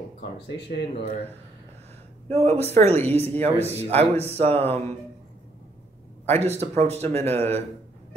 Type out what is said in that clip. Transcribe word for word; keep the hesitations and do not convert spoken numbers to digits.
Conversation or? No, it was fairly easy. I was, Fairly easy. I was, um, I just approached him in a,